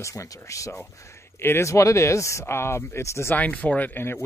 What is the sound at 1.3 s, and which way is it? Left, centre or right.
Speech, left.